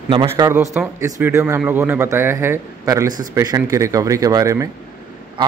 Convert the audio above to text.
नमस्कार दोस्तों, इस वीडियो में हम लोगों ने बताया है पैरालिसिस पेशेंट की रिकवरी के बारे में।